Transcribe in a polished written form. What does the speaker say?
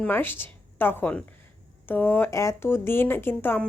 মাস তখন। তো এত দিন কিন্তু।